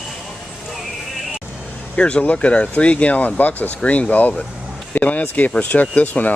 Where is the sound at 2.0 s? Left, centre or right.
Left.